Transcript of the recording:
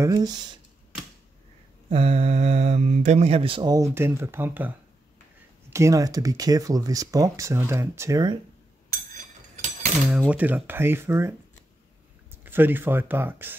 Drivers. Then we have this old Denver pumper. Again, I have to be careful of this box so I don't tear it. What did I pay for it? 35 bucks.